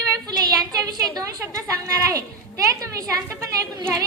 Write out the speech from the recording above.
फुले यांच्याविषयी दोन शब्द सांगणार आहे, ते तुम्ही शांतपणे ऐकून घ्यावे.